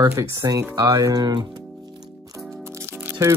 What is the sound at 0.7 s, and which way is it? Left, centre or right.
Speech, right.